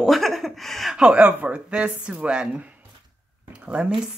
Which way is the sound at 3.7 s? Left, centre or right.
Centre.